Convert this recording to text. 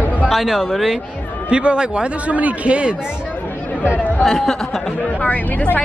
I know, literally. People are like, why are there so many kids? All right, we decided.